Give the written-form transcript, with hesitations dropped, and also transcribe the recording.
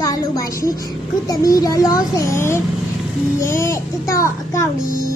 လို့ပါရှင်။ခုသမီးလောလောဆယ်ဒီရဲ့ TikTok အကောင့်လေး။